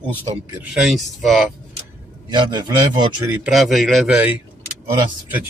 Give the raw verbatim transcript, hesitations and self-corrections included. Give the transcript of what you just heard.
Ustąp pierwszeństwa. Jadę w lewo, czyli prawej, lewej oraz przeciw.